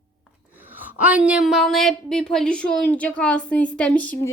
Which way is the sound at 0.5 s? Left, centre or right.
Centre.